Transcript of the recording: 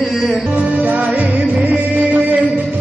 دايمين.